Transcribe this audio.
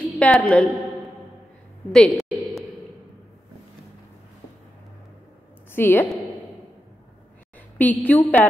Parallel, then see here, PQ.